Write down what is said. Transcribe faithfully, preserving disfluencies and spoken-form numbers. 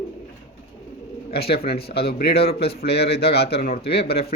ಅಷ್ಟೇ ಫ್ರೆಂಡ್ಸ್. ಅದು breeder plus flyer ಇದ್ದಾಗ ಆ ಥರ ನೋಡ್ತೀವಿ. ಬರೀ.